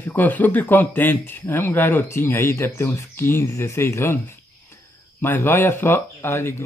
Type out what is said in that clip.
Ficou super contente. É um garotinho aí, deve ter uns 15, 16 anos. Mas olha só a alegria.